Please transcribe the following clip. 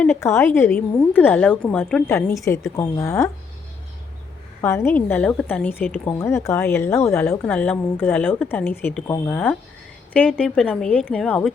இந்த காய்கறி முங்குற அளவுக்கு மட்டும் தண்ணி சேர்த்துக்கோங்க. பாருங்கள், இந்த அளவுக்கு தண்ணி சேர்த்துக்கோங்க. இந்த காயெல்லாம் ஒரு அளவுக்கு நல்லா முங்குற அளவுக்கு தண்ணி சேர்த்துக்கோங்க. சேர்த்து இப்போ நம்ம ஏற்கனவே அவிச்சு